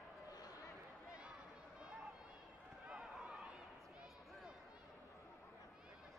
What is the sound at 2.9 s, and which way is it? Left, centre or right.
Run, centre.